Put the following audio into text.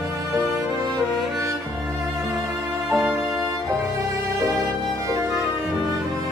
(no speech)